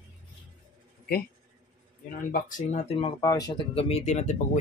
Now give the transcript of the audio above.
Okay. Yun ang unboxing natin mga kapawis. Ito gagamitin natin pag uwi.